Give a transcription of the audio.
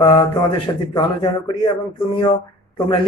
তোমাদের সাথে একটু আলোচনা করি এবং তোমরা।